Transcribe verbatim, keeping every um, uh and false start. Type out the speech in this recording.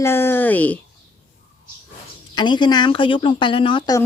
เลย อันนี้คือน้ำเขายุบลงไปแล้วเนาะเติม